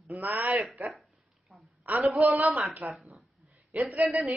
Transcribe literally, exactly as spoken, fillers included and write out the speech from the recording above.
నా యొక్క అనుభవంలో మాట్లాడుతున్నాను. ఎందుకంటే.